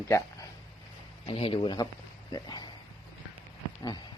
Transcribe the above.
จะ อันนี้ให้ดูนะครับ